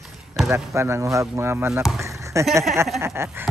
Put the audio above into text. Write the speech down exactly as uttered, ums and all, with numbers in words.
Nadakpan ang uhag mga manok.